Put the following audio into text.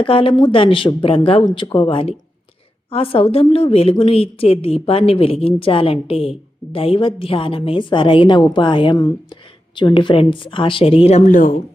కాలము దాన్ని శుభ్రంగా ఉంచుకోవాలి. ఆ సౌధంలో వెలుగును ఇచ్చే దీపాన్ని వెలిగించాలంటే దైవ ధ్యానమే సరైన ఉపాయం. చూడండి ఫ్రెండ్స్, ఆ శరీరంలో.